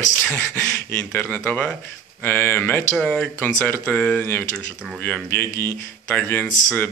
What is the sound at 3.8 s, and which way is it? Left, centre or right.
Speech, centre.